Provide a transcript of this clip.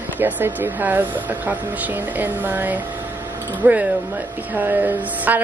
Yes, I do have a coffee machine in my room because I